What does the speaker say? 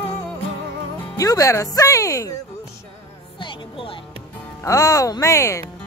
You better sing. Sing it, boy. Oh, man.